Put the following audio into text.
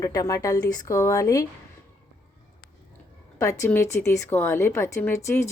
టమాటాలు తీసుకోవాలి. పచ్చిమిర్చి తీసుకోవాలి. పచ్చిమిర్చి.